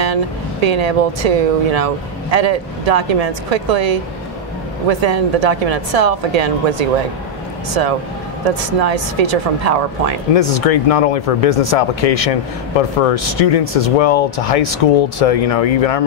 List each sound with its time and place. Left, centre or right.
0.0 s a woman's voice: right
8.7 s speech: right
10.3 s speech: left